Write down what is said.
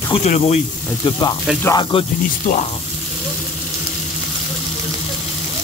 Écoute le bruit, elle te parle, elle te raconte une histoire.